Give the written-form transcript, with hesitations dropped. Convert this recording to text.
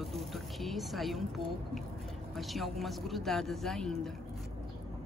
Produto aqui saiu um pouco, mas tinha algumas grudadas ainda.